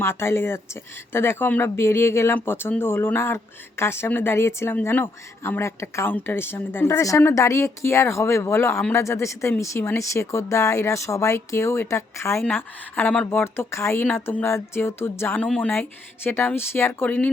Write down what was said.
মাথায় লেগে যাচ্ছে। তা দেখো আমরা বেরিয়ে গেলাম, পছন্দ হলো না। আর কার সামনে দাঁড়িয়েছিলাম জানো? আমরা একটা কাউন্টারের সামনে দাঁড়িয়ে কি আর হবে বলো, আমরা যাদের সাথে মিশি মানে শেখরদা, এরা সবাই কেউ এটা খায় না, আর আমার বর তো খাই না, তোমরা যেহেতু জানো মনে হয়, সেটা আমি শেয়ার করিনি।